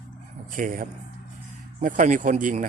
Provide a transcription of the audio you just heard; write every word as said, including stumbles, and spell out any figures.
โอเคครับ ไม่ค่อยมีคนยิงนะ